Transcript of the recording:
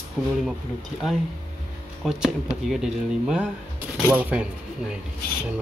1050 Ti OC 4 GB DDR5 dual fan. Nah, ini keren.